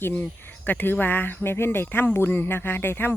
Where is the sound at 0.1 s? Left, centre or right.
Left.